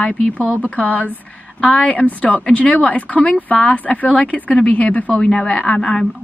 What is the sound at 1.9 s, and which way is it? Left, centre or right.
Speech, left.